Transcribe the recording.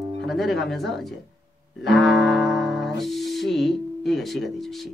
하나 내려가면서 이제 라, 시, 여기가 C가 되죠. C.